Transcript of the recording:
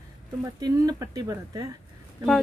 ತುಂಬ ತಿನ್ನ ಪಟ್ಟಿ ಬರುತ್ತೆ.